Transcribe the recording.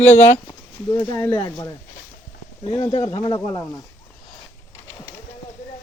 যা। দৌড়ে টানলে একবারে। এই থেকে ঝামেলা করা লাগবে না।